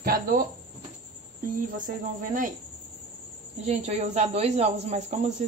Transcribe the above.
Liquidificador. E vocês vão vendo aí. Gente, eu ia usar dois ovos, mas como vocês